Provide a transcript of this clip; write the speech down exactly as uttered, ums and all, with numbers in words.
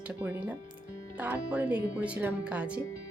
করে নিলাম। তারপরে লেগে পড়েছিলাম কাজে।